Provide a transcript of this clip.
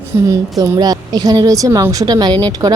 তোমরা এখানে রয়েছে মাংসটা ম্যারিনেট করা।